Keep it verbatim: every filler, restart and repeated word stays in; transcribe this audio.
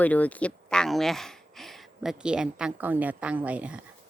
ดูคลิปตั้งเลย เมื่อกี้แอนตั้งกล้องแนวตั้งไว้นะคะ